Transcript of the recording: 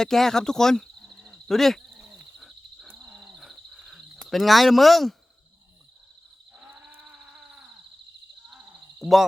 แกครับทุกคน ดูดิ เป็นไงล่ะมึง กูบอก